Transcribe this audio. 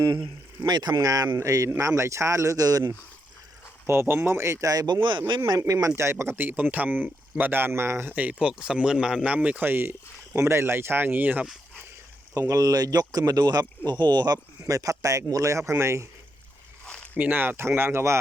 ไม่ทำงานไอ้น้ำไหลช้าเหลือเกิน พอผมมาเอะใจผมก็ไม่มั่นใจปกติผมทำบาดาลมาไอ้พวกซัมเมอร์มาน้ำไม่ค่อยมันไม่ได้ไหลช้าอย่างนี้นะครับ ผมก็เลยยกขึ้นมาดูครับโอ้โหครับใบพัดแตกหมดเลยครับข้างใน มีหน้าทางร้านเขาว่า